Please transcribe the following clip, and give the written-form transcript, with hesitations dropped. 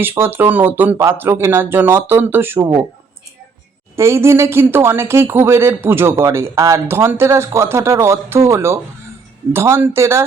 জিনিসপত্র, নতুন পাত্র কেনার জন্য অত্যন্ত শুভ। এই দিনে কিন্তু অনেকেই কুবেরের পুজো করে। আর ধনতেরাস কথাটার অর্থ হলো ধনতেরাস।